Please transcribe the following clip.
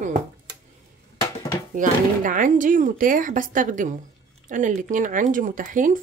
يعني اللي عندي متاح بستخدمه، أنا الاتنين عندي متاحين.